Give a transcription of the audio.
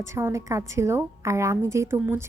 অনেক কাজ ছিল। আর আমি যেহেতু মুন্সি।